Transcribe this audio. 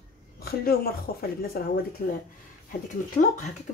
وخليوه مرخوف البنات، راه هو هذيك مطلوق هكاك.